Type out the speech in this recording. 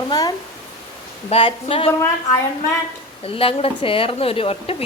Batman, Superman, Iron Man എല്ലാം കൂടെ ചേർന്ന് ഒരു ഒറ്റ.